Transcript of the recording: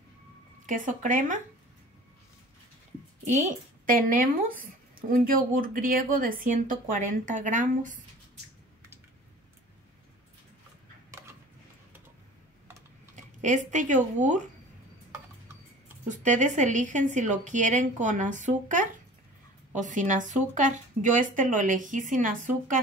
Queso crema. Y tenemos un yogur griego de 140 gramos. Este yogur, ustedes eligen si lo quieren con azúcar o sin azúcar. Yo este lo elegí sin azúcar.